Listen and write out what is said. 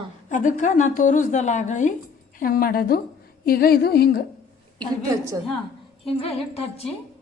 ಅದಕ್ಕೆ ನಾ ತೋರಿಸ್ದಲ್ಲ ಆಗಳಿ ಹೆಂಗೆ ಮಾಡೋದು. ಈಗ ಇದು ಹಿಂಗೆ, ಹಾಂ, ಹಿಂಗೆ ಹಿಟ್ಟು ಹಚ್ಚಿ.